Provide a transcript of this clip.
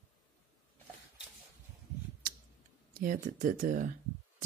Yeah, the